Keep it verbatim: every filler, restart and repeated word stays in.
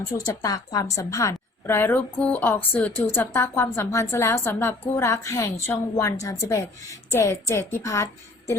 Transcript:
ถูกจับตาความสัมพันธ์รายรูปคู่ออกสื่อถูกจับตาความสัมพันธ์ซะแล้วสำหรับคู่รักแห่งช่องวันสามสิบเอ็ดเจดเจติพัฒน์ติ